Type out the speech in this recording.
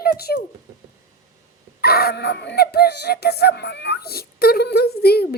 Включив. А ну не біжите за мною. Тормози.